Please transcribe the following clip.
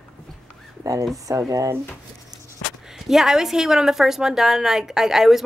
That is so good. Yeah, I always hate when I'm the first one done, and I always